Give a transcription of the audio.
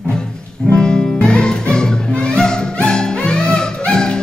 (no speech)